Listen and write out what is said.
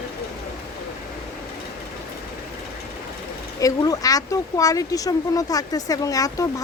এগুলো এত কোয়ালিটি সম্পন্ন থাকতেছে এবং এত।